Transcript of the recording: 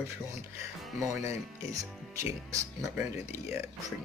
Everyone, my name is Jinx. I'm not going to do the cringe.